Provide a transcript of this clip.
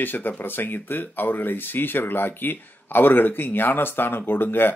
பிரசங்கித்து அவர்களை சீஷர்களாக்கி அவர்களுக்கு ஞானஸ்தானம் கொடுங்க.